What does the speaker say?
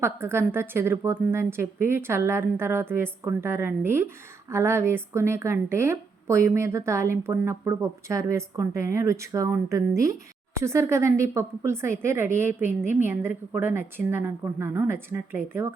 పక్కకంతా చెదిరిపోతుందని చెప్పి చల్లారిన తర్వాత వేసుకుంటారండి. అలా వేసుకునే కంటే పొయ్యి మీద తాలింపు ఉన్నప్పుడు పప్పుచారు వేసుకుంటేనే రుచిగా ఉంటుంది. చూసారు కదండి, పప్పు పులుసు అయితే రెడీ అయిపోయింది. మీ అందరికీ కూడా నచ్చిందని అనుకుంటున్నాను. నచ్చినట్లయితే ఒక